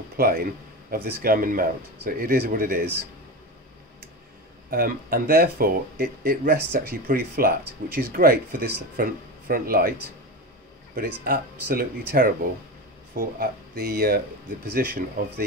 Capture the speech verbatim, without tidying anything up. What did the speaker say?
Plane of this Garmin mount. So it is what it is. Um, and therefore it, it rests actually pretty flat, which is great for this front, front light, but it's absolutely terrible for at the, uh, the position of the